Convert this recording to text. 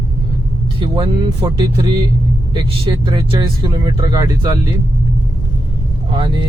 143, 143 kilometre गाडी चालली आणि.